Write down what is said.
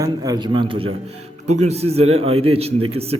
Ben Ercüment Hoca. Bugün sizlere aile içindeki